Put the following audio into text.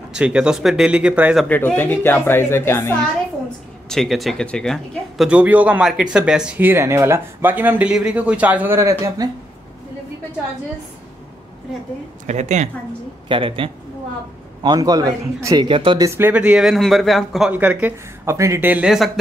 ठीक है, तो उस पर डेली के प्राइस अपडेट होते हैं कि क्या प्राइस है क्या नहीं है सारे फोन्स के। ठीक है, ठीक है, ठीक है। ठीक है। तो जो भी होगा मार्केट से बेस्ट ही रहने वाला। बाकी मैम डिलीवरी के कोई चार्ज वगैरह रहते हैं अपने? डिलीवरी पे चार्जेस रहते हैं। रहते हैं? हाँ जी। क्या रहते हैं? वो आप ऑन कॉल। ठीक है, तो डिस्प्ले पे दिए हुए नंबर पे आप कॉल करके अपनी डिटेल ले सकते।